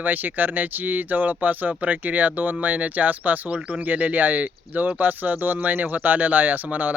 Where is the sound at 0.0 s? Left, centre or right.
Right.